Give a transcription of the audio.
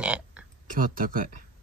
ね。今日あったかい。